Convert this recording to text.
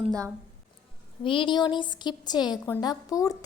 వీడియోని స్కిప్ చేయకుండా పూర్తి.